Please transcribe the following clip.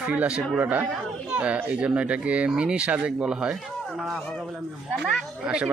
Feel আসে পুরোটা, এই জন্য এটাকে মিনি সাজেক বলা হয়। আশেপাশে।